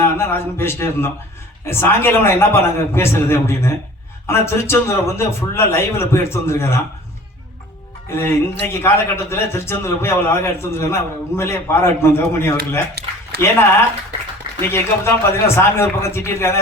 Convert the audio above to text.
நான் ராஜன் பேசிட்டே இருந்தோம். சாயங்காலம் நான் என்னப்பா நாங்கள் பேசுறது அப்படின்னு. ஆனால் திருச்செந்தூரை வந்து ஃபுல்லாக லைவில் போய் எடுத்து வந்திருக்காராம். இது இன்றைக்கி காலகட்டத்தில் திருச்செந்தூரை போய் அவ்வளோ அழகாக எடுத்து வந்திருக்காருன்னா அவரை உண்மையிலேயே பாராட்டணும் தவமணி அவர்களை. ஏன்னா இன்றைக்கி எங்கே பார்த்தாலும் பார்த்தீங்கன்னா சாமி ஒரு பக்கம் திட்டிருக்காங்க.